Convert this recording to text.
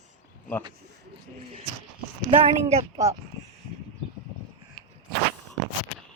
ഇതാണ് എന്റെ അപ്പ.